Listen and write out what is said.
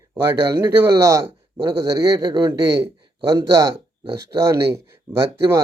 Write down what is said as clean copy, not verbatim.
వాటి అన్నిటి వల్ల మనకు జరిగేటటువంటి కొంత నష్టాన్ని భక్తి.